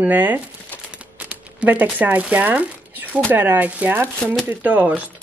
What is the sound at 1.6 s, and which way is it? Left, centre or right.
Speech, right.